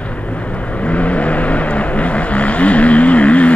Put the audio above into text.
(no speech)